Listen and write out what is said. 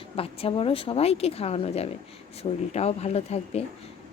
বাচ্চা বড় সবাইকে খাওয়ানো যাবে, শরীরটাও ভালো থাকবে।